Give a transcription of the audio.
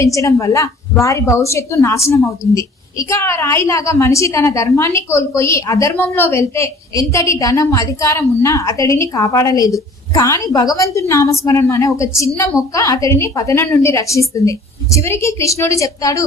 పెంచడం వల్ల వారి భవిష్యత్తు నాశనం అవుతుంది. ఇక ఆ రాయిలాగా మనిషి తన ధర్మాన్ని కోల్పోయి అధర్మంలో వెళ్తే ఎంతటి ధనం, అధికారం ఉన్నా అతడిని కాపాడలేదు. కానీ భగవంతుని నామస్మరణం అనే ఒక చిన్న మొక్క అతడిని పతనం నుండి రక్షిస్తుంది. చివరికి కృష్ణుడు చెప్తాడు.